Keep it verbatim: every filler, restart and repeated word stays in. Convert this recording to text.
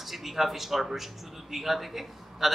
Digha fish corporation, শুধু দীঘা থেকে। তাদের।